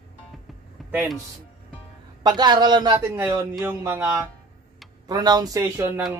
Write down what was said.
Tense. Pag-aaralan natin ngayon yung mga pronunciation ng